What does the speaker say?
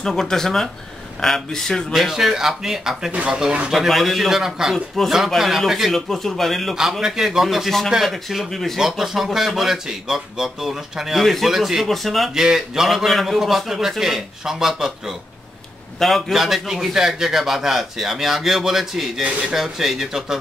করতেছে না। বিশ্বের দেশের আপনাকে গত অনুষ্ঠানে বলেছি জনাব খান, প্রচুর বাইরের লোক ছিল, প্রচুর বাইরের লোক, আপনাকে গত সংখ্যায় ছিল, গত সংখ্যায় বলেছি, গত অনুষ্ঠানে আমি বলেছি যে জনগণের মুখপাত্রটাকে সংবাদপত্র, যাদের টিকিট এক জায়গায় বাধা আছে। আমি আগেও বলেছি যে এটা হচ্ছে এই যে।